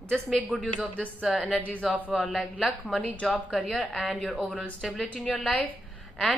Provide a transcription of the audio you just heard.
Just make good use of this energies of like luck, money, job, career and your overall stability in your life. And